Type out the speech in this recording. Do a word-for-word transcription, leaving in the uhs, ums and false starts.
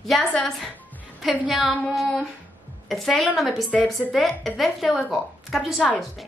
Γεια σας, παιδιά μου. Θέλω να με πιστέψετε, δεν φταίω εγώ. Κάποιος άλλος φταίει.